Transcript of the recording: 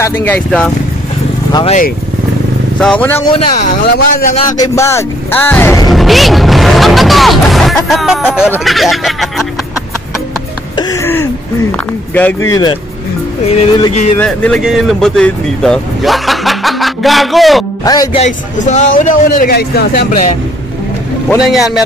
Natin guys, no? Okay. So, unang-una, ang laman ng aking bag ay... Ding! Ang bato! Gago yun ah. Nilagyan niya ng bato yun dito. Gago! Alright guys, so unang-una na guys, no? Siyempre, unang yan, meron